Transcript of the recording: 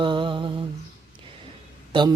Tam.